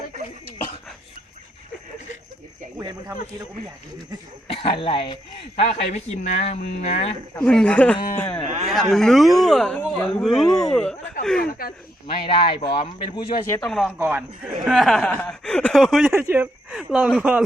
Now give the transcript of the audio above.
กูเห็นมึงทำเมื่อกี้แล้วกูไม่อยากกิน อะไร ถ้าใครไม่กินนะ มึงนะ รู้อะรู้ ไม่ได้บอม เป็นผู้ช่วยเชฟต้องลองก่อน ไม่ใช่เชฟลองก่อน